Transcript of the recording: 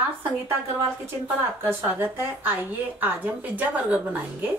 Sangeeta Agarwal kitchen पर आपका स्वागत है। आइए आज हम पिज्जा बर्गर बनाएंगे।